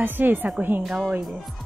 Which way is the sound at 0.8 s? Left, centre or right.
Centre.